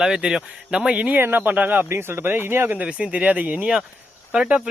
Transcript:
நல்லாவே தெரியும். நம்ம இனியா என்ன பண்றாங்க அப்படின்னு சொல்லிட்டு பார்த்தீங்கன்னா, இனியாவுக்கு இந்த விஷயம் தெரியாது. இனியா கரெக்டாக.